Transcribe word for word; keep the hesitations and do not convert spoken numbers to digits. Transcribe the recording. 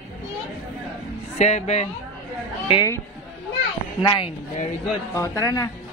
Seven, eight, nine. Very good. O, tara na.